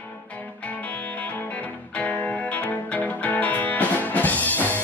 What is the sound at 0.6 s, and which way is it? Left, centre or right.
Music, centre.